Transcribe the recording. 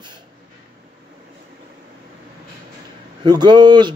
Who goes